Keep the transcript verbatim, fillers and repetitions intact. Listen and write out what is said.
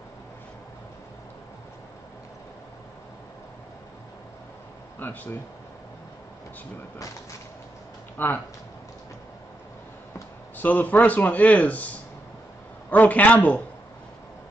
Actually, it should be like that. All right. So the first one is Earl Campbell.